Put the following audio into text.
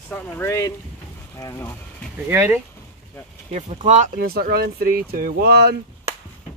Starting to rain. I don't know. You ready? Yep. Here for the clap and then start running. 3, 2, 1.